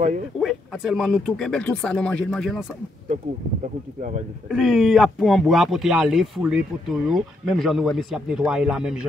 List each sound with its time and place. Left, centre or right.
0.4 s speech: centre
4.5 s speech: centre